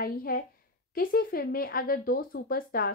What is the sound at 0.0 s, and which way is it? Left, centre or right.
Speech, left.